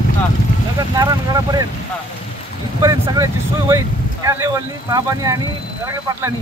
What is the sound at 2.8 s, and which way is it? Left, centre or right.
Speech, centre.